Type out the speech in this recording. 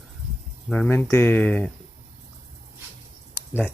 Realmente la